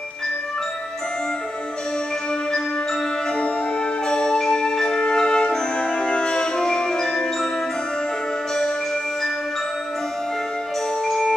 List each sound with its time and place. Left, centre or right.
4.1 s music: centre
11.1 s music: centre